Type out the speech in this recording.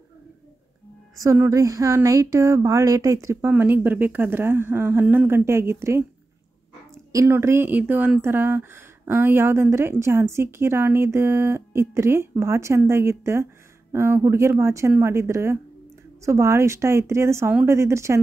So ನೋಡ್ರಿ, night ಭಾಳ late ಐತ್ರಿಪ್ಪ ಮನೆಗೆ ಬರ್ಬೇಕಾದ್ರೆ, 11 ಗಂಟೆ ಆಗಿತ್ತು ರೀ. ಇಲ್ಲಿ ನೋಡ್ರಿ, ಇದು ಒಂಥರ ಯಾವುದಂದ್ರೆ ಝಾನ್ಸಿ ಕಿ ರಾಣಿದು ಇತ್ತು ರೀ. ಭಾಳ ಚಂದಾಗಿತ್ತು, ಹುಡುಗಿಯರು ಭಾಳ ಚಂದ ಮಾಡಿದ್ರು. ಸೊ ಭಾಳ ಇಷ್ಟ ಐತ್ರಿ. ಅದು ಸೌಂಡ್ ಅದಿದ್ರೆ ಚಂದ.